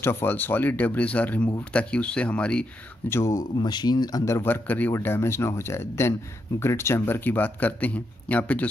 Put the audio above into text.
Of all solid debris are removed, ताकि उससे हमारी जो मशीन अंदर वर्क कर रही है वो डैमेज ना हो जाए। Then grit chamber की बात करते हैं। यहाँ पे जो